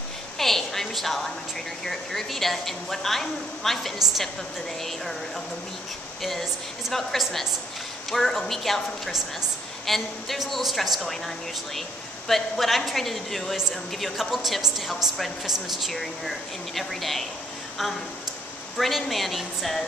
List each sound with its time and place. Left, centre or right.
0.4 s a sound: centre
1.9 s a woman's voice: centre
6.9 s a woman's voice: centre
18.8 s a woman's voice: centre